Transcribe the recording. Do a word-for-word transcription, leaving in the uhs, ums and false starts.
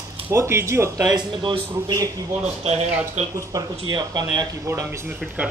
बहुत ईजी होता है। इसमें दो स्क्रू पे ये कीबोर्ड होता है। आजकल कुछ पर कुछ ये आपका नया कीबोर्ड हम इसमें फिट कर।